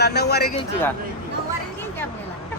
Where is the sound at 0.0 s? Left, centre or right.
Left.